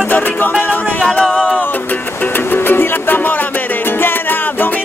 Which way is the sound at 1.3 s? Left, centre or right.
Centre.